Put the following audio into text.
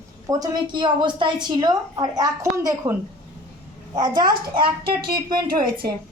প্রথমে কি অবস্থায় ছিল আর এখন দেখুন, জাস্ট একটা ট্রিটমেন্ট হয়েছে।